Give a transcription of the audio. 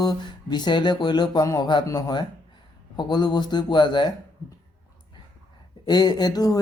বিচাৰিলে কৰিলেও পাম, অভাৱ নহয়, সকলো বস্তুৱে পোৱা যায়। এইটো।